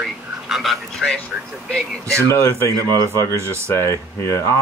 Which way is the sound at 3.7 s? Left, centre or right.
Left.